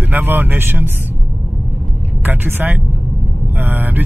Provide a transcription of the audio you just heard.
The Navajo Nations countryside, and